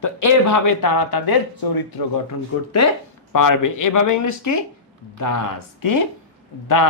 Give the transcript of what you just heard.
তো এভাবে তারা তাদের চরিত্র গঠন করতে পারবে। এভাবে ইংলিশ কি? দাস। কি? দাস।